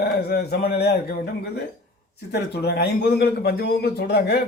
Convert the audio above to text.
சமநிலையாக இருக்க வேண்டும்ங்கிறது சித்தர் சொல்கிறாங்க. ஐம்பூதங்களுக்கு பஞ்சபூதங்கள் சொல்கிறாங்க.